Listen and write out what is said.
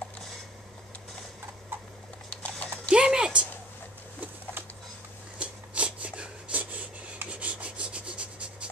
Damn it!